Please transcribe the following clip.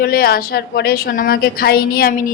চলে আসার পরে সোনামাকে খাইয়ে নিয়ে আমি।